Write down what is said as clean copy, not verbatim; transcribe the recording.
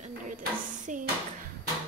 Under the sink.